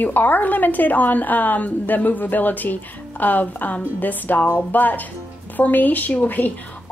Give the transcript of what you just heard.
You are limited on the movability of this doll, but for me, she will be